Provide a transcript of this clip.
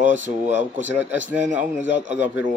راسه أو كسرت أسنانه أو نزعت أظافره.